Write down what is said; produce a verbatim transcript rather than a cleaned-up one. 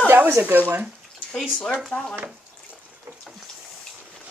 That was a good one. He slurped that one.